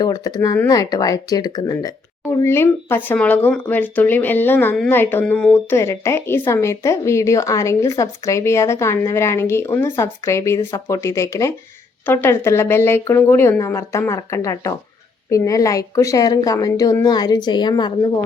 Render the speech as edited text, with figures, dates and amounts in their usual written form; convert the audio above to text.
കൊടുത്തിട്ട് നന്നായിട്ട് വഴറ്റിയെടുക്കുന്നുണ്ട്. ഉള്ളിയും പച്ചമുളകും വെളുത്തുള്ളിയും എല്ലാം നന്നായിട്ടൊന്ന് മൂത്ത് വരട്ടെ. ഈ സമയത്ത് വീഡിയോ ആരെങ്കിലും സബ്സ്ക്രൈബ് ചെയ്യാതെ കാണുന്നവരാണെങ്കിൽ ഒന്ന് സബ്സ്ക്രൈബ് ചെയ്ത് സപ്പോർട്ട് ചെയ്തേക്കണേ. തൊട്ടടുത്തുള്ള ബെല്ലൈക്കണും കൂടി ഒന്ന് അമർത്താൻ മറക്കണ്ട കേട്ടോ. പിന്നെ ലൈക്കും ഷെയറും കമൻറ്റും ഒന്നും ആരും ചെയ്യാൻ മറന്നു.